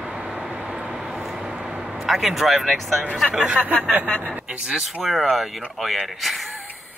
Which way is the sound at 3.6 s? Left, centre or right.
Left.